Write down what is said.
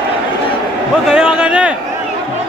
वो गया आगे ने।